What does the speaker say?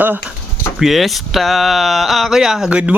Fiesta. Ah, kuya, good.